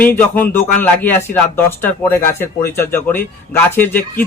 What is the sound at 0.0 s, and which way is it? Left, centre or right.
A man's voice, centre.